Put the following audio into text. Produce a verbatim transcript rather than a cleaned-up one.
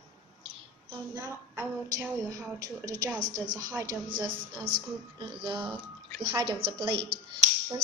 Uh, now I will tell you how to adjust the height of the uh, screw, uh, the, the height of the blade. First.